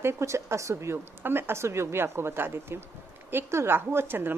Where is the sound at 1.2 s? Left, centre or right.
Right.